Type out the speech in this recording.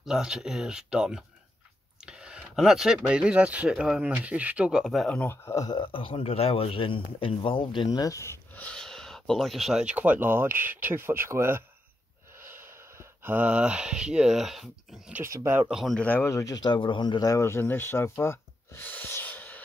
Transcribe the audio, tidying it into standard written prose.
That is done. And that's it really, that's it. You've still got about 100 hours involved in this. But like I say, it's quite large, 2 foot square. Yeah, just about 100 hours, or just over 100 hours in this so far.